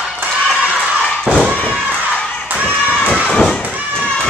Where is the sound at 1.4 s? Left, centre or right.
Centre.